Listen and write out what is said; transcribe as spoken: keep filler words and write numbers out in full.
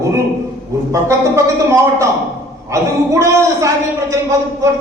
ஒரு ஒரு பக்கத்து பக்கத்து மாவட்டம், அதுக்கு கூட சாதிய பிரச்சனை பார்த்து.